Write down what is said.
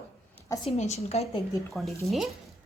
ಹಸಿಮೆಣ್ಸಿನ್ಕಾಯಿ ತೆಗೆದಿಟ್ಕೊಂಡಿದ್ದೀನಿ.